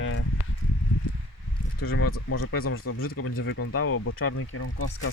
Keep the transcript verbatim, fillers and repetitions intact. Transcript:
Niektórzy mo- może powiedzą, że to brzydko będzie wyglądało, bo czarny kierunkowskaz.